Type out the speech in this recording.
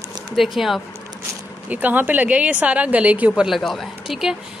देखें आप ये कहाँ पे लगा है, ये सारा गले के ऊपर लगा हुआ है, ठीक है।